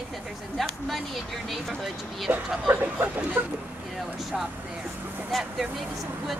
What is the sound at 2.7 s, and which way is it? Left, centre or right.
Speech, right.